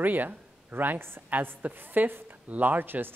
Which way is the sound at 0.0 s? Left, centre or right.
Right.